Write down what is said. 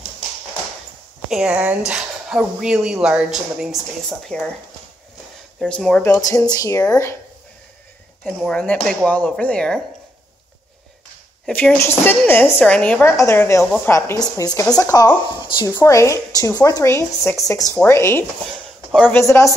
And a really large living space up here. There's more built-ins here and more on that big wall over there. If you're interested in this or any of our other available properties, please give us a call, 248-243-6648, or visit us.